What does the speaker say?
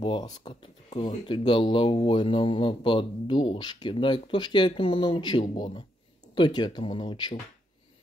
Баска, ты такая, ты головой на подушке. Да, и кто ж тебя этому научил, Бона? Кто тебя этому научил?